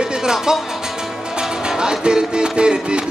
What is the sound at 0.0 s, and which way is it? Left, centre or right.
Music, centre.